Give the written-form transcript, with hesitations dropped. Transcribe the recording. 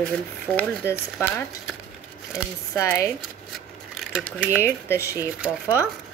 We will fold this part inside to create the shape of a